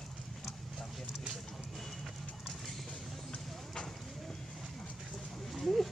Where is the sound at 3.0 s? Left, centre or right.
Centre.